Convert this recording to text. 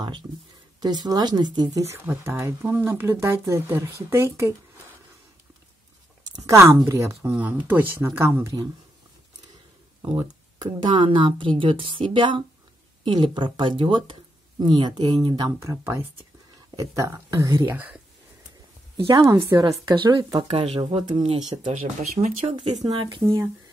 То есть влажности здесь хватает. Будем наблюдать за этой орхидейкой. Камбрия, по-моему. Точно, камбрия. Вот. Когда она придет в себя или пропадет. Нет, я ей не дам пропасть. Это грех. Я вам все расскажу и покажу. Вот у меня еще тоже башмачок здесь на окне.